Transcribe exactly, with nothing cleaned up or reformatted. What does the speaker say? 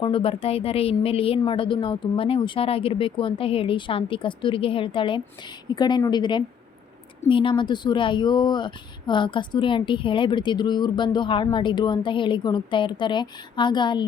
ಕೊಂಡು ಬರ್ತಾ ಇದ್ದಾರೆ, ಇನ್ಮೇಲೆ ಏನು ಮಾಡೋದು, ನಾವು ತುಂಬಾ ಹುಷಾರಾಗಿರಬೇಕು ಅಂತ ಹೇಳಿ ಶಾಂತಿ ಕಸ್ತೂರಿಗೆ ಹೇಳ್ತಾಳೆ. ಈ ಕಡೆ ನೋಡಿದರೆ ಮೀನಾ ಮತ್ತು ಸೂರ್ಯ, ಅಯ್ಯೋ ಕಸ್ತೂರಿ ಆಂಟಿ ಹೇಳೇ ಬಿಡ್ತಿದ್ರು, ಇವ್ರು ಬಂದು ಹಾಳು ಮಾಡಿದರು ಅಂತ ಹೇಳಿ ಗೊಣಗ್ತಾ ಇರ್ತಾರೆ. ಆಗ ಅಲ್ಲಿ.